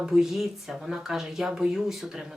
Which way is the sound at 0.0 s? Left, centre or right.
Centre.